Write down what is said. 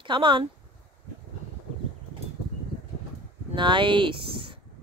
Come on. Nice.